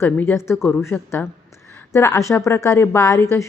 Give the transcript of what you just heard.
कमी जास्त करू शकता. तर अशा प्रकारे बारीक अशी.